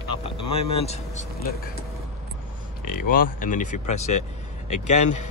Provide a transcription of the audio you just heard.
Up at the moment, let's have a look. Here you are. And then if you press it again,